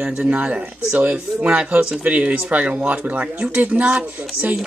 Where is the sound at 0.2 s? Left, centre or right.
Right.